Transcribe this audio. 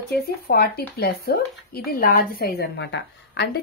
వచ్చేసి 40+, ఇది large size అన్నమాట. అంటే.